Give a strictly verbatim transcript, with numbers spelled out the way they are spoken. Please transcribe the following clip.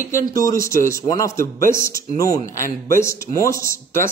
American Tourister is one of the best known and best most trusted.